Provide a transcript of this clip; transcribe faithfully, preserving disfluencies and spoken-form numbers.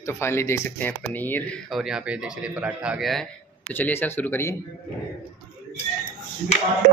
तो फाइनली देख सकते हैं पनीर और यहाँ पे देख सकते हैं पराठा आ गया है। तो चलिए सर शुरू करिए।